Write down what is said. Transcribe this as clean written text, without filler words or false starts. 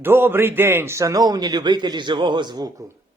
Добрий день, шановні любителі живого звуку.